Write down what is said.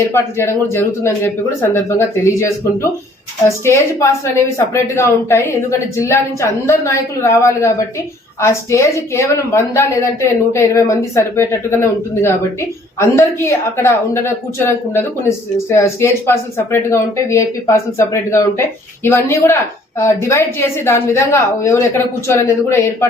ఏర్పాట్లు చేయడం కూడా జరుగుతుందని చెప్పి కూడా సందర్భంగా తెలియజేసుకుంటూ, స్టేజ్ పాస్లు అనేవి సపరేట్ గా ఉంటాయి. ఎందుకంటే జిల్లా నుంచి అందరు నాయకులు రావాలి కాబట్టి ఆ స్టేజ్ కేవలం 100 లేదంటే 120 మంది సరిపోయేటట్టుగానే ఉంటుంది కాబట్టి అందరికీ అక్కడ కూర్చోడానికి ఉండదు. కొన్ని స్టేజ్ పాసులు సపరేట్ గా ఉంటాయి, విఐపి పాసులు సపరేట్ గా ఉంటాయి. ఇవన్నీ కూడా డివైడ్ చేసి దాని విధంగా ఎవరు ఎక్కడ కూర్చోవాలనేది కూడా ఏర్పాటు.